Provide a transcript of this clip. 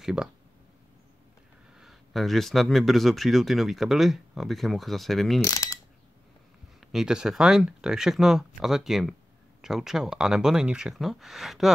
Chyba. Takže snad mi brzo přijdou ty nový kabely, abych je mohl zase vyměnit. Mějte se fajn, to je všechno a zatím. Čau čau. A nebo není všechno? To já.